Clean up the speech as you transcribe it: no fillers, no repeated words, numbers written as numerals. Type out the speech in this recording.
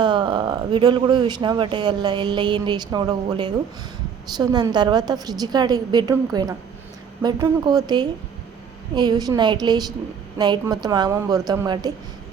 వీడియోలు కూడా చూసిన, బట్ ఎలా ఏం చేసినా కూడా పోలేదు. సో దాని తర్వాత ఫ్రిడ్జ్ కాడికి బెడ్రూమ్కి పోయినా. బెడ్రూమ్కి పోతే ఇక చూసి నైట్ లేచి నైట్ మొత్తం ఆగమం బొరుతాం కాబట్టి.